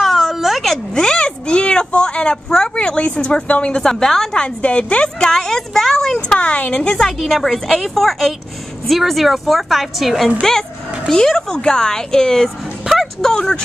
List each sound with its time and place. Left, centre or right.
0.0 s a sound: centre
0.9 s a sound: centre
3.9 s a woman's voice: centre
4.3 s a woman's voice: left
6.2 s a woman's voice: left
7.2 s a woman's voice: centre
11.1 s a woman's voice: centre
12.8 s music: centre
13.2 s a woman's voice: centre